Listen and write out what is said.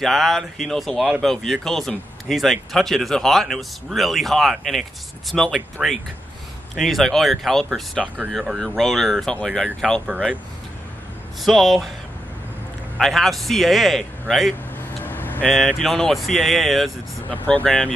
Dad, he knows a lot about vehicles, and he's like, touch it, is it hot? And it was really hot, and it smelled like brake. And he's like, oh, your caliper's stuck, or your rotor or something like that, your caliper, right? So I have CAA, right? And if you don't know what CAA is, it's a program.